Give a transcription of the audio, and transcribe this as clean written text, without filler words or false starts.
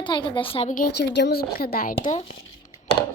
Evet arkadaşlar, bugünkü videomuz bu kadardı.